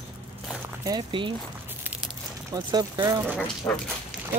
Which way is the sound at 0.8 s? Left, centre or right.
Centre.